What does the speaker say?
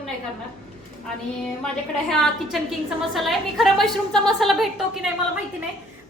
नाही करणार. आणि माझ्याकडे ह्या किचन किंगचा मसाला आहे. मी खरं मशरूमचा मसाला भेटतो की नाही मला माहिती नाही.